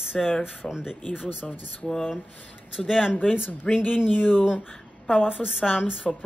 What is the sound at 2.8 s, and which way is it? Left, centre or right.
Speech, centre.